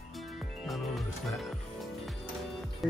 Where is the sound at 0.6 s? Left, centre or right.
Centre.